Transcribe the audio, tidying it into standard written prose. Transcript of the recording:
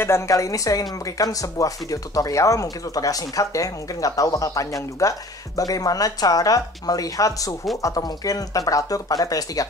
Dan kali ini saya ingin memberikan sebuah video tutorial, mungkin tutorial singkat ya, mungkin nggak tahu bakal panjang juga, bagaimana cara melihat suhu atau mungkin temperatur pada PS3.